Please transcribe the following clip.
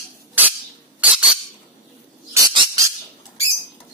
(no speech)